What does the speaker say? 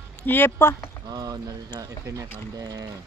예뻐? Oh, nasa FNF ande.